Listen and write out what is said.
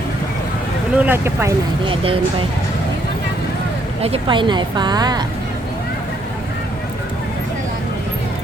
ไม่รู้เราจะไปไหนเนี่ยเดินไป เราจะไปไหนฟ้า